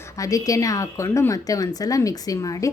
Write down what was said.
ಅದಕ್ಕೇ ಹಾಕ್ಕೊಂಡು ಮತ್ತೆ ಒಂದು ಸಲ ಮಿಕ್ಸಿ ಮಾಡಿ.